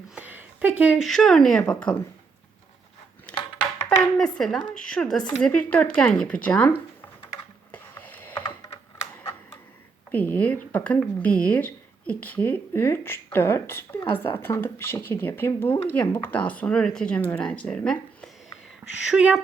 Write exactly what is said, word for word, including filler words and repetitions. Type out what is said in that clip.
Peki şu örneğe bakalım. Ben mesela şurada size bir dörtgen yapacağım. Bir, bakın bir, iki, üç, dört. Biraz daha tanıdık bir şekil yapayım. Bu yamuk, daha sonra öğreteceğim öğrencilerime. Şu yap.